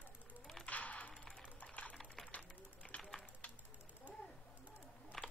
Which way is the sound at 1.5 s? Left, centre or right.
Left.